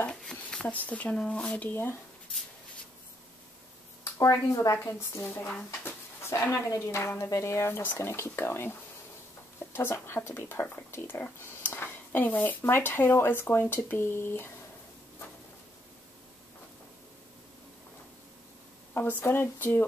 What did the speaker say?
But that's the general idea. Or I can go back and stamp again. So I'm not going to do that on the video. I'm just going to keep going. It doesn't have to be perfect either. Anyway, my title is going to be, I was going to do